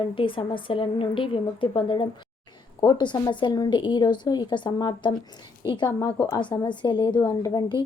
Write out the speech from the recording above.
సమస్యల నుండి విముక్తి పొందడం. కోర్టు సమస్యల నుండి ఈరోజు ఇక సమాప్తం. ఇక మాకు ఆ సమస్య లేదు అటువంటి.